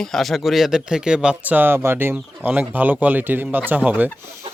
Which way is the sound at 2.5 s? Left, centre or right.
Right.